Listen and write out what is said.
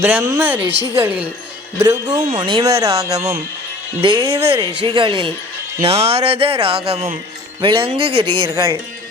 பிரம்ம ரிஷிகளில் பிருகு முனிவராகவும் தேவ ரிஷிகளில் நாரதராகவும் விளங்குகிறீர்கள்.